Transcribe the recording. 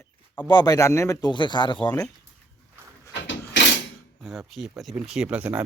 เอาบ่อใบดันนี่ไปตกใส่ขาเจ้าของเด้ นะครับ คีบก็สิเป็นคีบลักษณะ